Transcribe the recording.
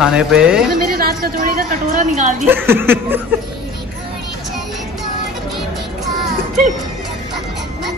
खाने पे। मेरे राज कचौड़ी का कटोरा निकाल दिया।